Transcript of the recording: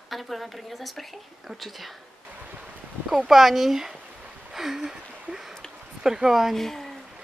A nepůjdeme první do té sprchy? Určitě. Koupání. Sprchování.